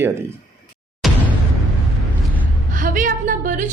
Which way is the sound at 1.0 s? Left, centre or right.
Centre.